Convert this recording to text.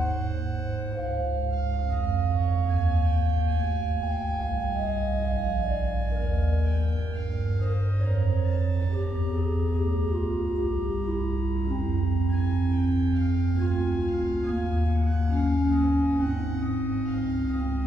(no speech)